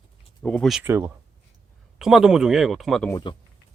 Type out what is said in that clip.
요거 보십시오. 이거 토마토 모종이에요. 이거 토마토 모종.